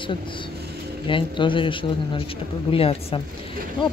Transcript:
Вот я тоже решила немножечко прогуляться. Ну, а